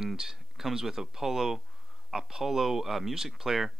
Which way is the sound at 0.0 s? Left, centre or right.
Centre.